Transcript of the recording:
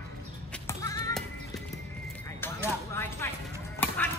Hay quá.